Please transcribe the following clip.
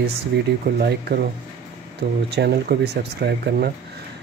इस वीडियो को लाइक करो, तो चैनल को भी सब्सक्राइब करना।